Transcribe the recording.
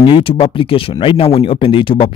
Your YouTube application. Right now, when you open the YouTube